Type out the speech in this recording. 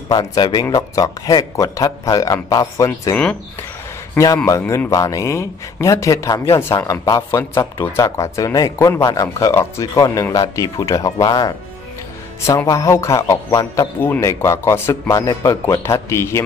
မၢၼ်ႈ ၸႄႈဝဵင်းလွၵ်ႉၸွၵ်ႇ ႁႄႉၵူတ်ႇထတ်း ၽႂ်ဢမ်ႇပႃးၾူၼ်းၸိုင် ၺႃးမႂ်ငိုၼ်းဝႃႈၼႆ။ ၺႃးထဵတ်ႈထၢမ် ယွၼ်ႉသင်ဢမ်ႇပႃးၾူၼ်းၸပ်းတူဝ်ၸႃႉၵႂႃႇၸိူဝ်းၼႆႉ ၵူၼ်းဝၢၼ်ႈဢမ်ႇၶႂ်ႈဢွၵ်ႇၸိုဝ်ႈၵေႃႉၼိုင်ႈ လၢတ်ႈတီႈၽူႈတွႆႇႁွၵ်ႈဝႃႈ သင်ဝႃႈႁဝ်းၶႃႈဢွၵ်ႇဝၢၼ်ႈတပ်ႉဢူးၼႆၵႂႃႇၵေႃႈ သိုၵ်းမၢၼ်ႈၼႆႉ ပႂ်ႉၵူတ်ႇထတ်းတီႈႁိမ်း